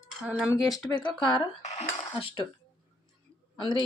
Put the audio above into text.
ನಮಗೆ ಎಷ್ಟು ಬೇಕೋ ಖಾರ ಅಷ್ಟು. ಅಂದರೆ.